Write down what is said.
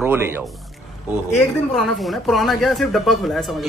Pro ले जाओ। ओहो। एक दिन पुराना फोन है, पुराना क्या, सिर्फ डब्बा खुला है समझ।